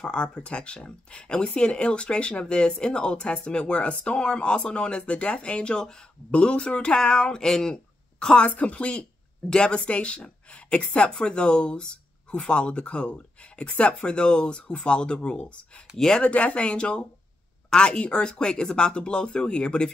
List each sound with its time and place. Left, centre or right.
0.0 s speech: left
8.4 s speech: left
9.8 s a woman's voice: left
14.0 s speech: left
16.2 s speech: left